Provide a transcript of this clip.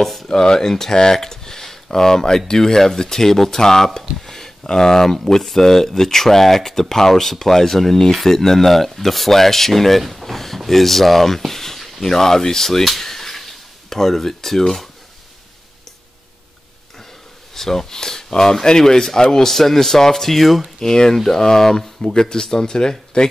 Intact. I do have the tabletop with the track, the power supplies underneath it, and then the flash unit is, you know, obviously part of it too. So, anyways, I will send this off to you, and we'll get this done today. Thank you.